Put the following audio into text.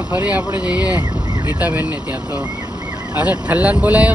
ફરી આપણે જઈએ ગીતાબેનને ત્યાં. તો આજે ઠલ્લાને બોલાયો.